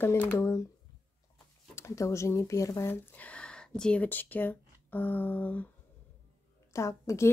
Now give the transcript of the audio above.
Рекомендую. Это уже не первая. Девочки. Так, гель.